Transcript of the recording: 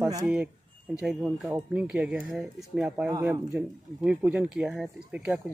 पास ही एक पंचायत भवन का ओपनिंग किया गया है, इसमें आप आए हुए हैं, भूमि पूजन किया है, तो इस पर क्या कुछ?